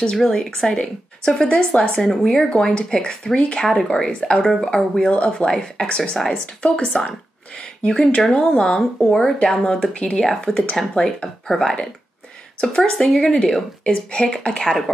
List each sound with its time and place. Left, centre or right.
0.4 s a woman's voice: centre